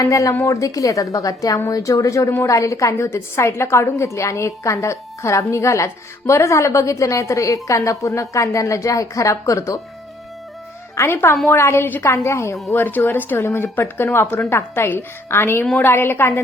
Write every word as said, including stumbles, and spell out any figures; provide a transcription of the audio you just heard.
कांद्याला मोड देखील येतात बघा, त्यामुळे जेवढे जेवढे मोड आलेले कांदे होते ते साईडला काढून घेतले आणि एक कांदा खराब निघालाच. बरं झालं बघितलं नाही तर एक कांदा पूर्ण कांद्यांना जे आहे खराब करतो. आणि पा मोड आलेले जे कांदे आहे वरचे वरच ठेवले, म्हणजे पटकन वापरून टाकता येईल. आणि मोड आलेले कांदे.